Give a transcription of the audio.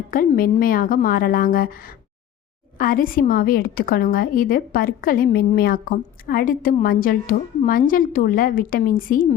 பற்கள் மென்மையாக மாறலாங்க. அரிசி மாவு எடுத்துக்கணுங்க. இது பற்களை மென்மையாக்கும். அடுத்து மஞ்சள் தூள். மஞ்சள் தூளில் விட்டமின் சி.